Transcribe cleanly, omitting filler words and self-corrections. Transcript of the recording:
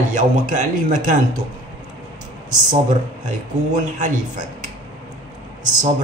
أو مكان ليه مكانته. الصبر هيكون حليفك، الصبر.